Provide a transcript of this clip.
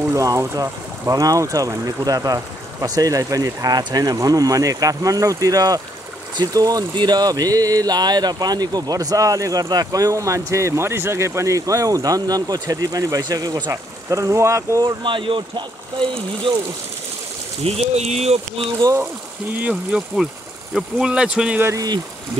औलो आउँछ, बगाउँछ भन्ने कुरा त कसैलाई पनि थाहा छैन। भनौँ भने काठमाडौँतिर, चितवनतिर भेल आएर पानीको वर्षाले गर्दा कयौँ मान्छे मरिसके पनि कयौँ धनजनको क्षति पनि भइसकेको छ। तर नुवाकोटमा यो ठ्याक्कै हिजो यो पुलको यो पुललाई छुने गरी।